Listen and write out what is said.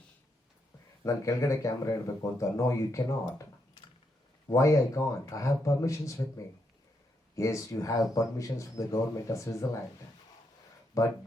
ನಾನು ಕೆಳಗಡೆ camera ಇಡಬೇಕು ಅಂತ. No, you cannot. Why I can't? I have permissions with me. Yes, you have permissions from the government of Switzerland, but.